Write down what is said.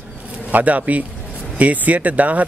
අද අපි ඒ 14.